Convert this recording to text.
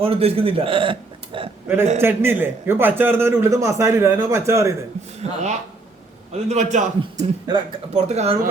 ഓൻ ഉദ്ദേശിക്കുന്നില്ല. പിന്നെ ചട്നി ഇല്ലേ, ഇവൻ പച്ച പറയുന്നവന്റെ ഉള്ളിൽ മസാല ഇല്ല, അതിനാ പച്ച പറയുന്നത്. അതെന്ത് പച്ച? എടാ, പുറത്ത് കാണുമ്പോ.